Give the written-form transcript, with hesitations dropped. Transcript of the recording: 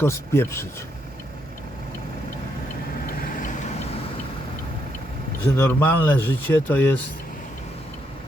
Spieprzyć. Że normalne życie to jest.